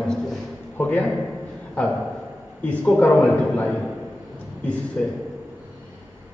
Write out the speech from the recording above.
-2 हो गया। अब इसको करो मल्टीप्लाई इससे।